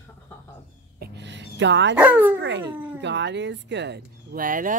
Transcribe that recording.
God is great. God is good. Let us.